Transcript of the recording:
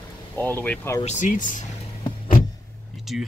All the way power seats. You do